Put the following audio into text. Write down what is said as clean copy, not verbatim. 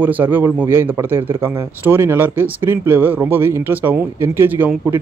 ஒரு சர்வைவல் மூவியா இந்த படத்தை எடுத்திருக்காங்க. ஸ்டோரி நல்லா இருக்கு. ஸ்கிரீன் பிளேவை ரொம்பவே இன்ட்ரெஸ்டாகவும் என்கேஜிங்காகவும் கூட்டிட்டு.